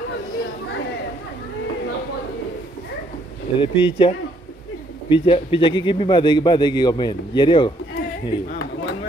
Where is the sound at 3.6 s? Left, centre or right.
Left.